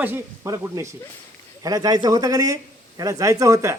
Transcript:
अशी मला कुठं नेशी? ह्याला जायचं होतं का नाही? ह्याला जायचं होतं.